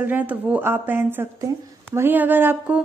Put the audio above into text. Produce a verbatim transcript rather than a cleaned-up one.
रहे हैं तो वो आप पहन सकते हैं। वहीं अगर आपको।